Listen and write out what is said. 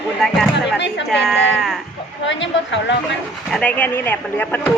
คุณนะคะ สวัสดีจ้า เพราะยังบ่เขาลองมัน ได้แค่นี้แหละเหลือประตู